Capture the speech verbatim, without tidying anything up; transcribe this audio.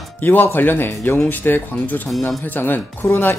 이와 관련해 영웅시대 광주 전남 회장은 코로나십구